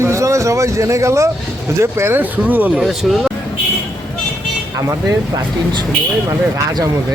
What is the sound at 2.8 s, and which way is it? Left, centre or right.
Speech, centre.